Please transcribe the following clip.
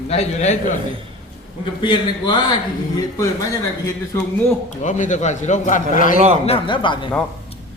ได้อยู่ได้ช่วงนี้ มันก็เปลี่ยนดีกว่า เปิดมาจังได๋ก็เห็นแต่ส่งหมู่ บ่ มีแต่ข่อยสิลงบ้าน ลองๆ น้ำนะบาดนี้ เนาะ